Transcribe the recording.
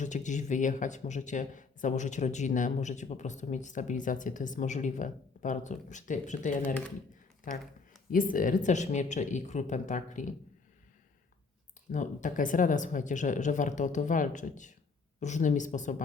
Możecie gdzieś wyjechać, możecie założyć rodzinę, możecie po prostu mieć stabilizację. To jest możliwe bardzo przy tej energii. Tak. Jest rycerz mieczy i król pentakli. No, taka jest rada, słuchajcie, że warto o to walczyć różnymi sposobami.